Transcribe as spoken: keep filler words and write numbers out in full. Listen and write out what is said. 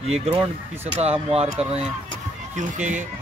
ये ग्राउंड की सतह हमवार कर रहे हैं क्योंकि।